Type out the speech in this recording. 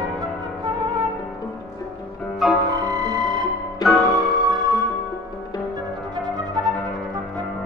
(no speech)